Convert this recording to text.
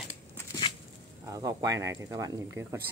Ở góc quay này thì các bạn nhìn cái con.